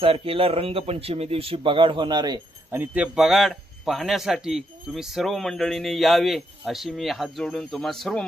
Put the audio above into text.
तारखेला रंगपंचमी दिवशी बगाड होणार आहे आणि ते बगाड पाहण्यासाठी तुम्ही सर्व मंडळीने यावे अशी मी हात जोडून तुम्हा सर्व.